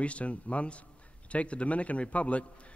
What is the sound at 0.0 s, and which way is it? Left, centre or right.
Speech, left.